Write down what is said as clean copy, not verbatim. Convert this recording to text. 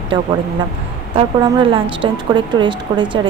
পরে নিলাম। তারপর আমরা লাঞ্চ টাঞ্চ করে একটু রেস্ট করেছি। আর